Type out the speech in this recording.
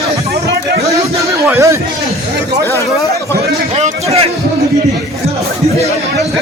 You tell me why, hey?